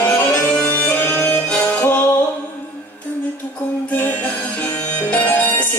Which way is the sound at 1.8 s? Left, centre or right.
Left.